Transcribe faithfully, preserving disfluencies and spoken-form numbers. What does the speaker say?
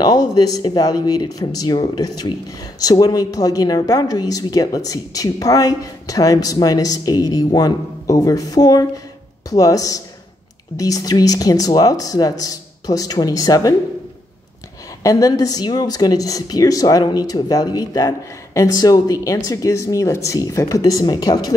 All of this evaluated from zero to three. So when we plug in our boundaries, we get, let's see, two pi times minus eighty-one over four plus these threes cancel out, so that's plus twenty-seven. And then the zero is gonna disappear, so I don't need to evaluate that. And so the answer gives me, let's see, if I put this in my calculator,